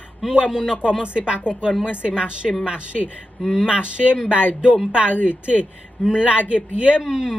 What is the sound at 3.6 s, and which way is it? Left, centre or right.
Speech, right.